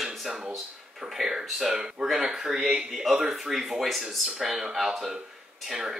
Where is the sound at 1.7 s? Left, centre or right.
Centre.